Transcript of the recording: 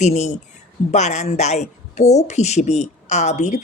তিনি বারান্দায় পোপ হিসেবে আবির্ভূত।